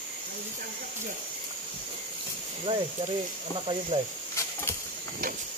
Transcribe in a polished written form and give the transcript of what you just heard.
Blai, cari anak kayu, Blai.